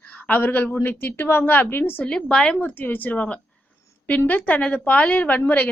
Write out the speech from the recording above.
அவர்கள் உன்னை திட்டுவாங்க அப்படின்னு சொல்லி பயமுறுத்தி வச்சிருவாங்க. பின்பு தனது பாலியல் வன்முறைகளை.